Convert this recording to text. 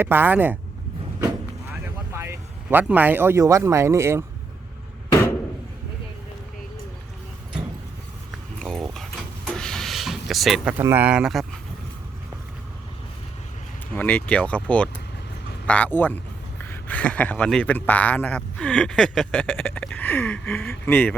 ป๋าเนี่ย มาจากวัดใหม่ วัดใหม่อ๋ออยู่วัดใหม่นี่เอง โอ้เกษตรพัฒนานะครับ วันนี้เกี่ยวข้าวโพดป๋าอ้วน วันนี้เป็นป๋านะครับ นี่